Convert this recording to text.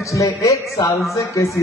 पिछले एक साल से केसी।